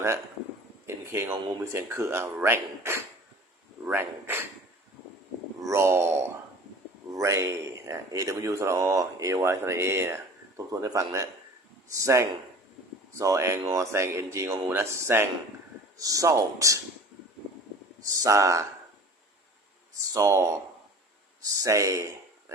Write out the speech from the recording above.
นะฮะ NK งองูมีเสียงคืออ่ะ rank rank raw ray นะ AW สระอ AY สระ A นะทบทวนให้ฟังนะ sang ซอแองอแซง NG งองูนะ sang salt sa saw say.